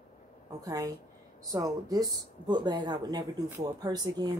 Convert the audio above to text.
Okay, so this book bag I would never do for a purse again.